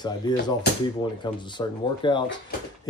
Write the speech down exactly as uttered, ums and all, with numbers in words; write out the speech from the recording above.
Ideas off of people when it comes to certain workouts.